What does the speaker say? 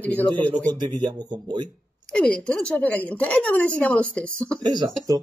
Quindi lo condividiamo con voi. E vedete, non ce ne frega niente, e noi ve lo insegniamo lo stesso. Esatto.